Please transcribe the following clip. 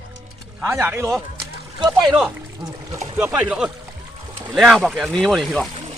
หายากอีหลอ เกือบไปเนาะ เกือบไปพี่น้องเอ้ย แล้วบักอย่างนี้วะนี่พี่น้อง